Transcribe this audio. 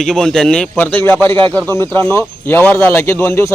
की बोन त्यांनी प्रत्येक व्यापारी काय करतो मित्रांनो, व्यवहार झाला की 2 दिवस.